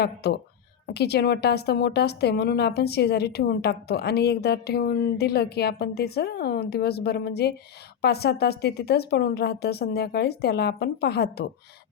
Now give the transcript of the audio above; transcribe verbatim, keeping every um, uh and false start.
टाकतो. किचन ओटा असतं, मोठं असतं, म्हणून आपण शेजारी ठेवून टाकतो. आणि एकदा ठेवून दिलं की आपण त्याचं दिवसभर म्हणजे पाच सहा तास ते तिथंच पडून राहतं. संध्याकाळीच त्याला आपण पाहतो.